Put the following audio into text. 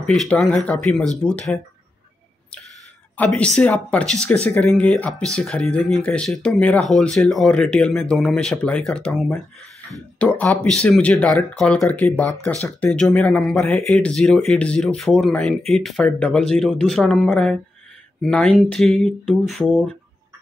काफ़ी स्ट्रांग है, काफ़ी मजबूत है। अब इससे आप परचेस कैसे करेंगे, आप इससे ख़रीदेंगे कैसे? तो मेरा होलसेल और रिटेल में दोनों में सप्लाई करता हूँ मैं। तो आप इससे मुझे डायरेक्ट कॉल करके बात कर सकते हैं। जो मेरा नंबर है 8080498500। दूसरा नंबर है 9324।